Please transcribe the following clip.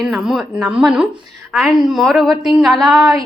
నమ్మను. And more over thing అలా.